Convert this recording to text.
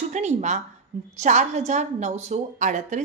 ચૂંટણીમાં 4938.